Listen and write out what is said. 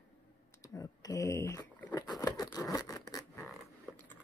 Okay.